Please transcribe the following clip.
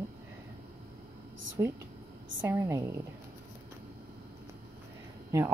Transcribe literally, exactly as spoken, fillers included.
Sweet Serenade. Now,